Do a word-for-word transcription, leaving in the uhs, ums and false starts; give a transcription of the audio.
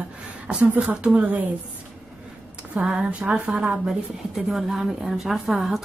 عشان في خرطوم الغاز. فأنا مش عارفه هلعب باليه في الحتة دي ولا هعمل إيه، أنا مش عارفه.